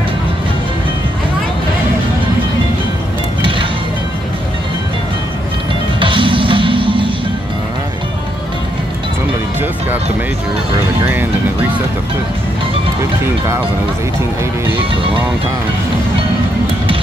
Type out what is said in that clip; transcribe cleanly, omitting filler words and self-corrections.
All right. Somebody just got the major or the grand and it reset to 15,000. It was 18,888 for a long time.